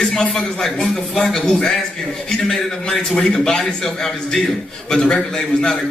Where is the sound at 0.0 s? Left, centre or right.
Centre.